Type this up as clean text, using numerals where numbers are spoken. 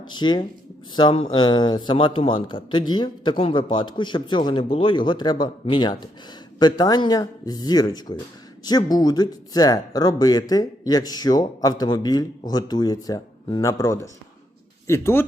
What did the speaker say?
Чи сама туманка. Тоді, в такому випадку, щоб цього не було, його треба міняти. Питання з зірочкою. Чи будуть це робити, якщо автомобіль готується на продаж? І тут